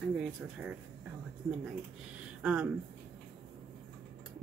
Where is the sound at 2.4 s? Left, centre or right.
Centre.